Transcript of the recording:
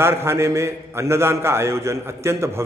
खाने में अन्नदान का आयोजन अत्यंत भव्य।